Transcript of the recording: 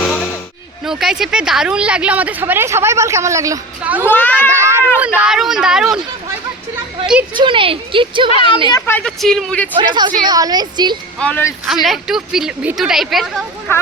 নৌকায় চেপে দারুণ লাগলো আমাদের সবাই। সবাই বল কেমন লাগলো? দারুণ দারুণ দারুণ। কিচ্ছু নেই, কিচ্ছু ভয় নেই। আমি আর পাই তো চিল মুজে। ওরা সবসময় অলওয়েজ চিল, আমরা একটু ভীতু টাইপের।